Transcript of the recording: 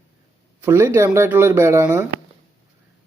Fully termed ആയിട്ടുള്ളൊരു ബേഡാണ്.